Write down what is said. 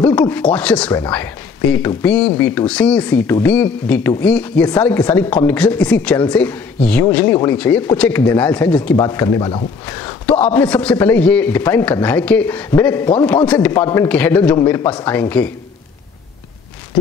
बिल्कुल कॉशियस रहना है। A to B, B to C, C to D, D to E, ये सारे के सारी कम्युनिकेशन इसी चैनल से यूजुअली होनी चाहिए। कुछ एक डिनाइल्स हैं जिसकी बात करने वाला हूं। तो आपने सबसे पहले ये डिफाइन करना है कि मेरे कौन कौन से डिपार्टमेंट के हेड जो मेरे पास आएंगे।